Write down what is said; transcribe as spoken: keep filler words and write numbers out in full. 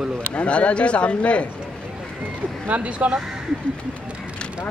दादाजी सामने। Ma'am this corner.